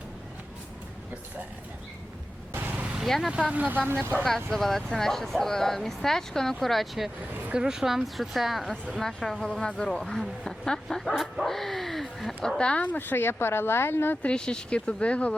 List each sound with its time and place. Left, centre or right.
2.5 s vehicle: right
2.8 s vehicle: centre
3.1 s speech: centre
3.5 s speech: right
4.2 s speech: centre
12.5 s speech: centre; by 14.2 s left
14.2 s speech: centre